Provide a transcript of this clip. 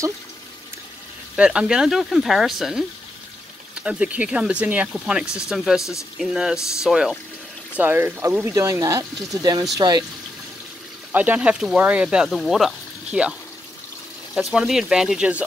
But I'm going to do a comparison of the cucumbers in the aquaponic system versus in the soil. So I will be doing that just to demonstrate I don't have to worry about the water here. That's one of the advantages.